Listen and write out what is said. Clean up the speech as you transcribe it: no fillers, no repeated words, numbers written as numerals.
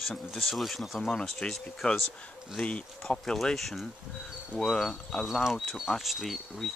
The dissolution of the monasteries, because the population were allowed to actually